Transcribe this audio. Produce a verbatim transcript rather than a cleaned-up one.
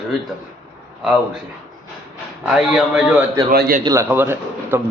જોયું તમે, આવું છે. આ ઈ અમે જો અત્યારે વાગ્યા કેટલા ખબર છે તમને?